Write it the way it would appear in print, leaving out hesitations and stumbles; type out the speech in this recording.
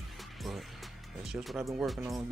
But that's just what I've been working on.